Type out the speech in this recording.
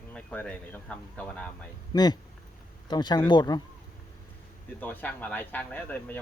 ไม่ค่อยแรงเลย ต้องทำกาวน้ำใหม่ นี่ ต้องช่างโมดเนาะ ติดต่อช่างมาหลายช่างแล้ว แต่มันยัง